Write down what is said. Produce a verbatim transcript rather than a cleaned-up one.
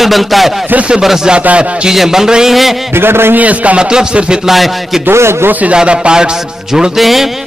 बनता है, फिर से बरस जाता है। चीजें बन रही हैं, बिगड़ रही हैं। इसका मतलब सिर्फ इतना है कि दो या दो से ज्यादा पार्ट्स जुड़ते हैं।